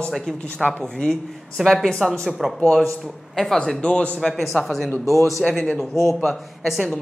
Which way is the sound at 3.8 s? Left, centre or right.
Centre.